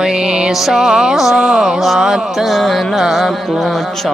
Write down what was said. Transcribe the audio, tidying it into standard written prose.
सौगात न पूछो।